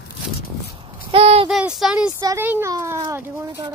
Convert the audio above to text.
The sun is setting. Do you want to go to